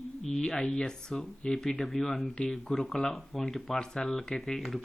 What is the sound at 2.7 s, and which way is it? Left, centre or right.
Speech, centre.